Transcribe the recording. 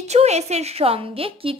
কিছু এসের সঙ্গে।